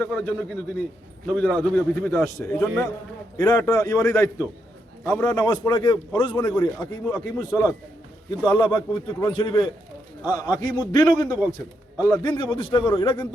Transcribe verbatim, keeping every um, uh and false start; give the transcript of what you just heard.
করার জন্য কিন্তু তিনি নবীদের নবী পৃথিবীতে আসছে। এই জন্য এরা একটা ইমানি দায়িত্ব। আমরা নামাজ পড়াকে ফরজ মনে করি, আকিমু আকিমুস সালাত, কিন্তু আল্লাহ পাক পবিত্র কোরআন শরীফে আকিমুদ্দিনও কিন্তু বলছেন, আল্লাহ দিনকে প্রতিষ্ঠা করো। এটা কিন্তু।